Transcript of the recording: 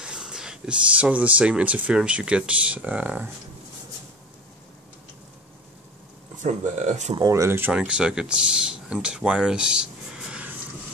It's sort of the same interference you get from all electronic circuits and wires.